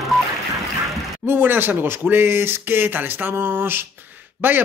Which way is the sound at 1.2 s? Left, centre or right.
Right.